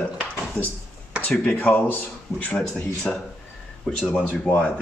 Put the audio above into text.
There's two big holes which relate to the heater, which are the ones we've wired.